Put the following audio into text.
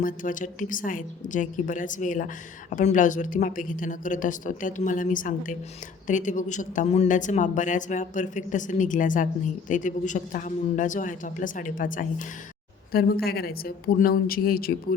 महत्त्वाच्या टिप्स आहेत ज्या की बऱ्याच वेळेला आपण ब्लाऊजवरती मापे घेताना करत असतो, त्या तुम्हाला मी सांगते. तर इथे बघू शकता मुंडाचं माप बऱ्याच वेळा परफेक्ट असं निघल्या जात नाही. तर इथे बघू शकता हा मुंडा जो आहे तो आपला 5.5 आहे. तर मग काय करायचं, पूर्ण उंची घ्यायची. पूर्ण.